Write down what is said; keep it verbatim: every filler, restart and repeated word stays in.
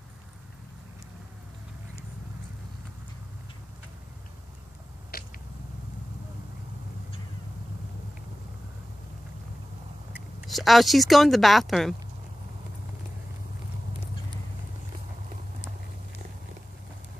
Oh, she's going to the bathroom.